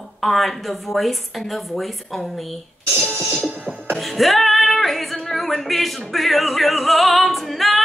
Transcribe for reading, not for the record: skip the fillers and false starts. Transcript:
On The Voice and The Voice only. There ain't a reason you and me should be alone tonight.